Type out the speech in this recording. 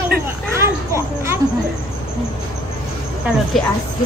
Kalau di.